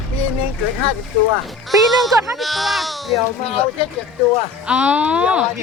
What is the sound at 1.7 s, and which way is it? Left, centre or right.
Speech, centre.